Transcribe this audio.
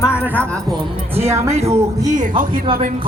มากนะครับ ครับผม เชียร์ไม่ถูกที่เขาคิดว่าเป็น